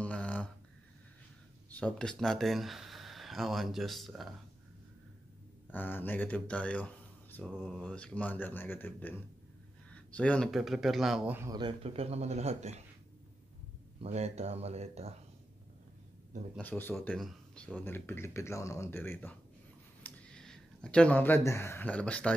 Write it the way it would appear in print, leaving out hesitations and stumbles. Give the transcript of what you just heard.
Swab test natin. Awa ng Diyos, negative tayo. So si Commander negative din. So yun, nagpe-prepare lang ako. Prepare naman na lahat eh. Maleta, maleta. Damit na susuotin. So niligpit-ligpit lang ako ng onti rito. At yun mga brad, lalabas tayo.